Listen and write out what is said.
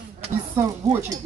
И совочек.